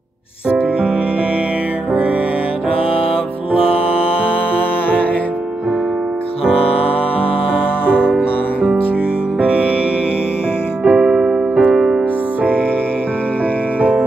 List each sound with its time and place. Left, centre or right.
0.5 s music: right
7.9 s music: right
9.4 s music: right
10.8 s music: centre
13.7 s music: right